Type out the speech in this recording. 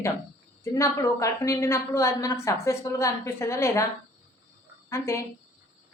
తిన్నప్పుడు కడుపు నిండినప్పుడు అది మనకు సక్సెస్ఫుల్గా అనిపిస్తుందా లేదా? అంతే.